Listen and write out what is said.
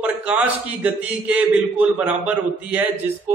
प्रकाश की गति के बिल्कुल बराबर होती है, जिसको